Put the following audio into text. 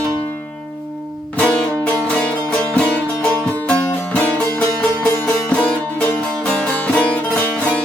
(no speech)